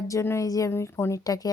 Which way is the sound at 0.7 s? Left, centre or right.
Left.